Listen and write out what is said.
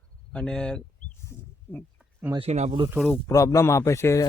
અને મશીન આપણું થોડું પ્રોબ્લેમ આપે છે.